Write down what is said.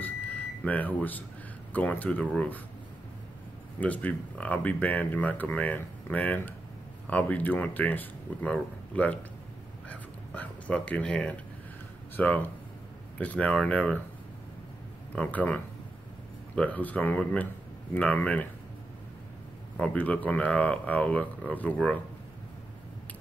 Man who was going through the roof. I'll be banned like a man. Man, I'll be doing things with my left fucking hand. So, it's now or never. I'm coming. But who's coming with me? Not many. I'll be looking on the outlook of the world.